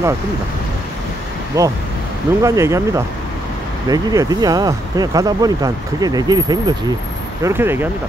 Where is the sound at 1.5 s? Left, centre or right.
Centre.